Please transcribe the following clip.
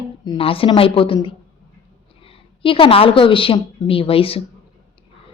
నాశనమైపోతుంది. ఇక నాలుగో విషయం మీ వయసు.